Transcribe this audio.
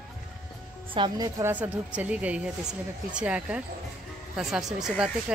सामने थोड़ा सा धूप चली गई है तो इसलिए मैं पीछे आकर थोड़ा सा आपसे पीछे बातें कर।